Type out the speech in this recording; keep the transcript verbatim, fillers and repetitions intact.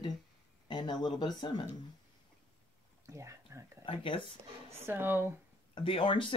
And a little bit of cinnamon. Yeah, not good. I guess So the orange.